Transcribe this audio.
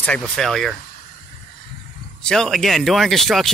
Type of failure. So again, during construction,